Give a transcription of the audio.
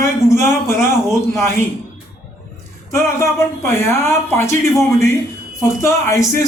गुडघा बरा होत नाही. तर आता आपण ह्या पाचही डिफॉर्मिटी फक्त ICS.